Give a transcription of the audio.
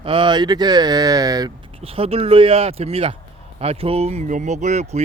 이렇게 서둘러야 됩니다. 좋은 묘목을 구입.